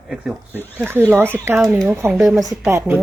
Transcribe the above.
XC60 ก็คือล้อ 19 นิ้วของเดิมมัน 18 นิ้ว